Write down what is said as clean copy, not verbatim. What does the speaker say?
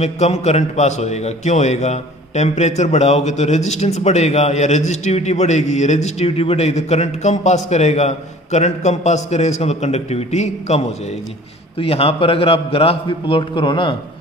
में कम current pass होएगा। क्यों होएगा? टेम्परेचर बढ़ाओगे तो रेजिस्टेंस बढ़ेगा या रेजिस्टिविटी बढ़ेगी, रेजिस्टिविटी बढ़ेगी तो करंट कम पास करेगा, करंट कम पास करेगा इसका मतलब कंडक्टिविटी कम हो जाएगी। तो यहाँ पर अगर आप ग्राफ भी प्लॉट करो ना,